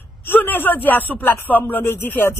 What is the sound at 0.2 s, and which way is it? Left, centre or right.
A man's voice, left.